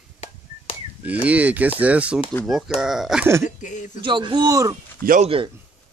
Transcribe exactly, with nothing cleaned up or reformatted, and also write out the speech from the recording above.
Y ¿qué es eso en tu boca? Yogur. Yogurt.